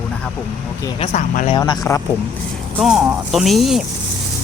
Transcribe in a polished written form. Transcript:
นะครับผมโอเคก็สั่งมาแล้วนะครับผมก็ตัวนี้